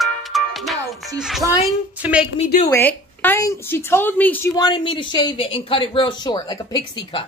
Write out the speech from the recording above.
No, she's trying to make me do it. She told me she wanted me to shave it and cut it real short, like a pixie cut.